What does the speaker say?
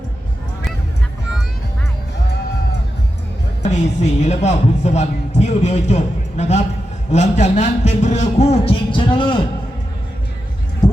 นีสีแล้วก็ขุนสวรรค์เที่ยวเดียวจบนะครับ หลังจากนั้นเป็นเรือคู่ชิงชนะเลิศ